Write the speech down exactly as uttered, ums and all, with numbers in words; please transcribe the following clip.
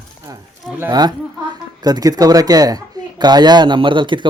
ಹಾಂ, ಕದ್ ಕಿತ್ಕೊಬರಕ್ಕೆ ಕಾಯ ನಮ್ಮ ಮರದಲ್ಲಿ ಕಿತ್ಕೊ.